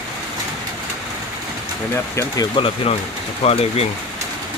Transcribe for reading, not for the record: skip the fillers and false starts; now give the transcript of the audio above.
เดี๋ยวนี้เขียนถือบ่ล่ะพี่น้องเฉพาะเลขวิ่ง